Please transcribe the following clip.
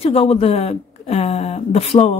To go with the flow.